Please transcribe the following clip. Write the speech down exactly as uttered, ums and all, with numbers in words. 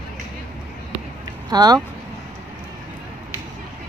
Huh?